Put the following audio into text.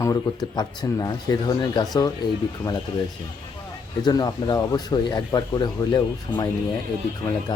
সংগ্রহ করতে পারছেন না, সেই ধরনের গাছও এই বৃক্ষ মেলাতে রয়েছে। এজন্য আপনারা অবশ্যই একবার করে হলেও সময় নিয়ে এই বৃক্ষ মেলাতে।